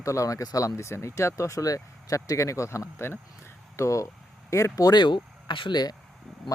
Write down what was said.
তাআলা ওনাকে সালাম দিছেন। এটা তো আসলে চারটিখানি কথা না, তাই না? তো এরপরেও আসলে।